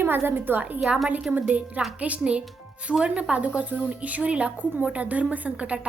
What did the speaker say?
माझा मितवा या मालिकेमध्ये राकेशने सुवर्ण पादुका चोरून ईश्वरीला खूप मोठ्या धर्मसंकटात.